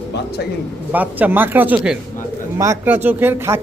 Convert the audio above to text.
বাচ্চা কিন্তু। বাচ্চা, মাকড়া চোখের, মাকড়া চোখের।